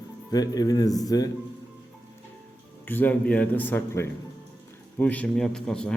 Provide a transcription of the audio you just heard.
ve evinizde güzel bir yerde saklayın. Bu işlemi yaptıktan sonra